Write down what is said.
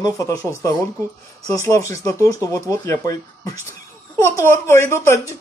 Отошел в сторонку, сославшись на то, что вот-вот пойдут.